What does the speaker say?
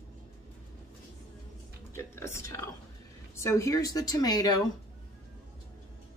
Get this towel. So here's the tomato.